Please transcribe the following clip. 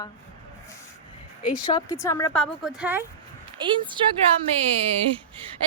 এই সব কিছু আমরা পাবো কোথায়? ইনস্টাগ্রামে।